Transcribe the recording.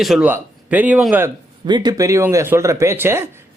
சொல்லுவா. பெரியவங்க, வீட்டு பெரியவங்க சொல்கிற பேச்சை.